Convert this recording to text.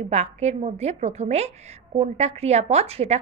বাক্যের মধ্যে প্রথমে কোনটা ক্রিয়াপদ সেটা।